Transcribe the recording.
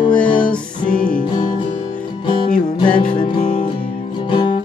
Will see you were meant for me.